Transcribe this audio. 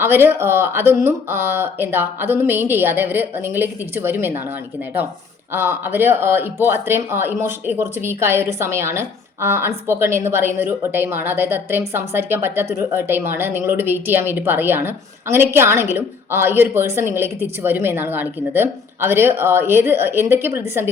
അവർ അതൊന്നും മെയിൻ ചെയ്യാതെ അവർ നിങ്ങളിലേക്ക് തിരിച്ചു വരുമെന്നാണ് കാണിക്കുന്നത് കേട്ടോ. അവർ ഇപ്പോൾ അത്രയും ഇമോഷണലി കുറച്ച് വീക്കായ ഒരു സമയമാണ്. അൺസ്പോക്കൺ എന്ന് പറയുന്ന ഒരു ടൈമാണ്. അതായത് അത്രയും സംസാരിക്കാൻ പറ്റാത്തൊരു ടൈമാണ്. നിങ്ങളോട് വെയിറ്റ് ചെയ്യാൻ വേണ്ടി പറയുകയാണ്. അങ്ങനെയൊക്കെ ആണെങ്കിലും ഈ ഒരു പേഴ്സൺ നിങ്ങളിലേക്ക് തിരിച്ചു വരുമെന്നാണ് കാണിക്കുന്നത്. അവർ എന്തൊക്കെ പ്രതിസന്ധി.